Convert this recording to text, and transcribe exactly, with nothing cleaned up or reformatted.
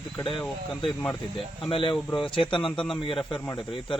ಕಡೆ ಹೋಗ್ಕಂತ ಇದ್ ಮಾಡ್ತಿದ್ದೆ. ಆಮೇಲೆ ಒಬ್ರು ಚೇತನ್ ಅಂತ ನಮಗೆ ರೆಫರ್ ಮಾಡಿದ್ರು ಈ ತರ.